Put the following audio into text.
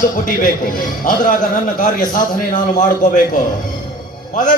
ಪುಟಿ ಬೇಕು. ಅದ್ರಾಗ ನನ್ನ ಕಾರ್ಯ ಸಾಧನೆ ನಾನು ಮಾಡ್ಕೋಬೇಕು. ಮೊದಲು.